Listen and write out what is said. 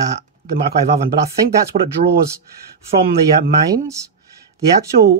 microwave oven, but I think that's what it draws from the mains. The actual